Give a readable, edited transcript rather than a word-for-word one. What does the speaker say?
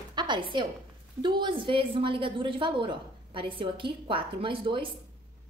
Apareceu duas vezes uma ligadura de valor, ó. Apareceu aqui 4 mais 2,